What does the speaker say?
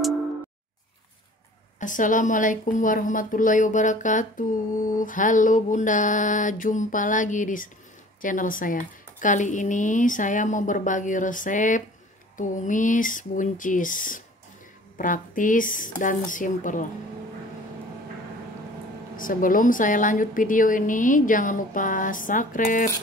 Assalamualaikum warahmatullahi wabarakatuh. Halo Bunda, jumpa lagi di channel saya. Kali ini saya mau berbagi resep tumis buncis, praktis dan simple. Sebelum saya lanjut video ini, jangan lupa subscribe,